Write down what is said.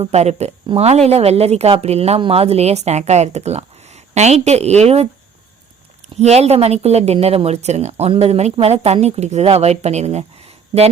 பருப்பு. மாலையில் வெள்ளரிக்காய் அப்படி இல்லைன்னா மாதுளையை ஸ்நாக்காக எடுத்துக்கலாம். நைட்டு 7:30 மணிக்குள்ளே டின்னரை முடிச்சிருங்க. 9 மணிக்கு மேலே தண்ணி குடிக்கிறத அவாய்ட் பண்ணிடுங்க.